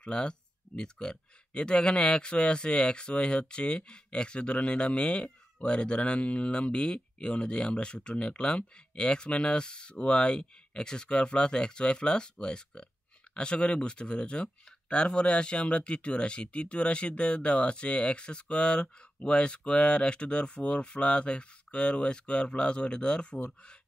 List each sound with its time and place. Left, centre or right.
0.0 s speech: centre